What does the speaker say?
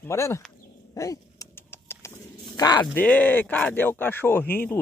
Morena? Hein? Cadê? Cadê o cachorrinho do